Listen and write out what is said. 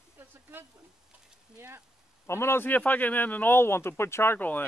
It's a good one. Yeah. I'm gonna see if I can get an old one to put charcoal in.